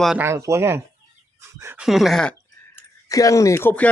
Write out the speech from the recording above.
ว่าหนาสวยแฮง นะฮะ เครื่องนี่ครบเครื่อง